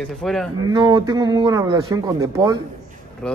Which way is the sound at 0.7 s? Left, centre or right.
Centre.